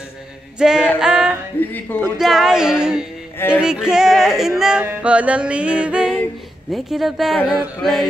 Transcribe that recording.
There are people dying. If you care enough for the living, make it a better place.